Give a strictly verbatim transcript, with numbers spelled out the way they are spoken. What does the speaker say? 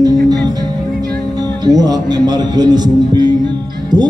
Wa ngemarkeun sumping.